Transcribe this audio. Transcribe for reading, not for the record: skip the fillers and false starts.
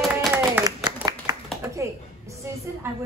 Okay, Susan, I would.